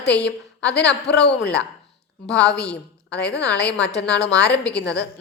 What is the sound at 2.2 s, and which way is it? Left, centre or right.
Speech, centre.